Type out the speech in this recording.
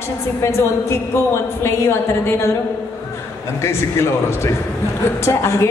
Action sequence, ಒಂದು kick, ಒಂದು ಫ್ಲೈಯು, ಆ ಥರದ್ದೇನಾದ್ರು? ನನ್ನ ಕೈ ಸಿಕ್ಕಿಲ್ಲ ಅವರು ಅಷ್ಟೇ. ಛೆ, ಹಂಗೆ.